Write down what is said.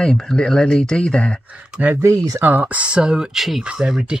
A little LED there. Now these are so cheap, they're ridiculous.